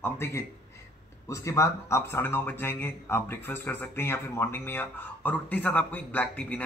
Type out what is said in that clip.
अब देखिए उसके बाद आप 9:30 बज जाएंगे, आप ब्रेकफास्ट कर सकते हैं या फिर मॉर्निंग में, या और उठते ही साथ आपको एक ब्लैक टी पीना है।